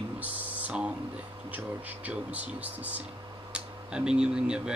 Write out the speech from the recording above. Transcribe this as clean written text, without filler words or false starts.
Song that George Jones used to sing. I've been using a